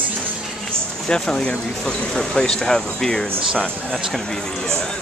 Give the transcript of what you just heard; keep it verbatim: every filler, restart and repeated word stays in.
Definitely gonna be looking for a place to have a beer in the sun. That's gonna be the uh,